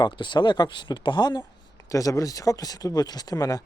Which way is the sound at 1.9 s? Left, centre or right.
Left.